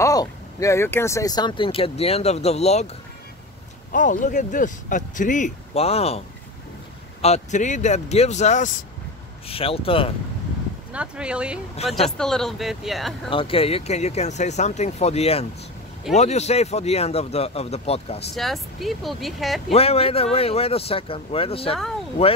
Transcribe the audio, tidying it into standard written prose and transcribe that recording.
Oh, yeah, you can say something at the end of the vlog. Oh, look at this, a tree. Wow. A tree that gives us shelter. Not really, but just a little bit, yeah. Okay, you can say something for the end. Yeah. What do you say for the end of the podcast? Just people be happy. Wait a second. Wait a second. No.